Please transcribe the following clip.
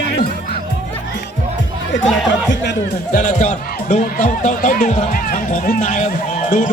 เอ๊ะจราจรคึกนะดูนะ จราจรดูต้องดูทางของคุณนายครับดู